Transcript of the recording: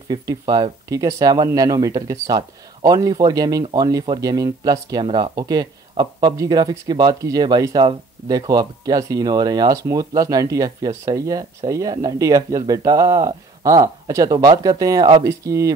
55, ठीक है, 7 नैनोमीटर के साथ, only for gaming, only for gaming plus camera, okay. अब PUBG graphics की बात कीजिए भाई साहब, देखो अब क्या सीन हो रहे हैं यहाँ, smooth plus 90 FPS, सही है, सही है, 90 FPS बेटा। हाँ अच्छा, तो बात करते हैं अब इसकी।